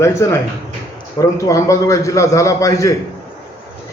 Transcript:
जायचं नाही, परंतु अंबाजोगाई जिल्हा झाला पाहिजे.